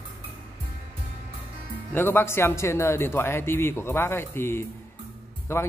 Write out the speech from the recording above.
Nếu các bác xem trên điện thoại hay tivi của các bác ấy thì các bác.